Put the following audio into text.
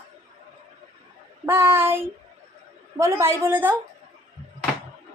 By বলো, by বলে দাও।